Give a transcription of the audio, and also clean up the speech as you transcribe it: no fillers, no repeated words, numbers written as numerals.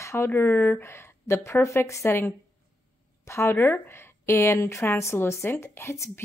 Powder, the Perfect Setting Powder in translucent. It's